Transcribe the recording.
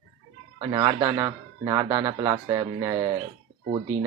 अनारदाना, अनारदाना plus पुदीना।